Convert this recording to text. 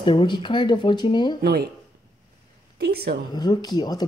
The rookie card of OG Mayo? No, wait. I think so. Rookie.